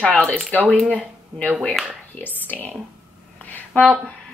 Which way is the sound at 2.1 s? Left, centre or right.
Left.